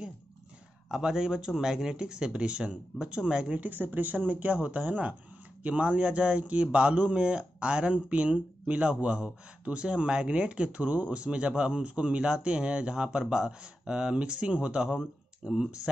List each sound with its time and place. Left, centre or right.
0.8 s speech: centre
3.7 s speech: right; by 15.7 s centre